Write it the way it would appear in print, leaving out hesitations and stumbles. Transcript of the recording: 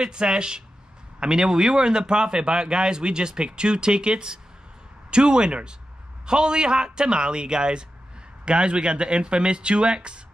Sesh. I mean, we were in the profit, but guys, we just picked 2 tickets, 2 winners. Holy hot tamale, guys. Guys, we got the infamous 2X.